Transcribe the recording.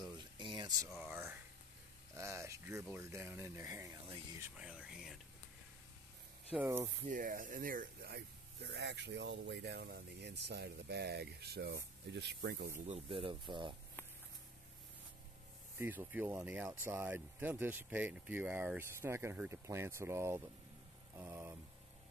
Those ants are. Ah, it's dribbler down in there. Hang on, let me use my other hand. So yeah, and they're actually all the way down on the inside of the bag. So I just sprinkled a little bit of diesel fuel on the outside. They'll dissipate in a few hours. It's not going to hurt the plants at all.